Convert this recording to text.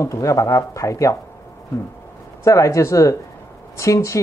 毒要把它排掉。再来就是氢气。